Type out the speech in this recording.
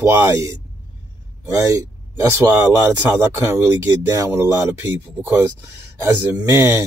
Quiet, right? That's why a lot of times I couldn't really get down with a lot of people, because as a man,